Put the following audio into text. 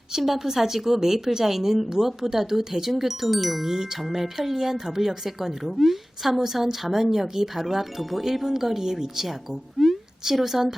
신반포 4지구 메이플자이는 무엇보다도 대중교통 이용이 정말 편리한 더블 역세권으로 3호선 잠원역이 바로 앞 도보 1분 거리에 위치하고 7호선